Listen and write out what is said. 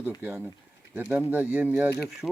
Yani. Dedem de yem yiyecek şu.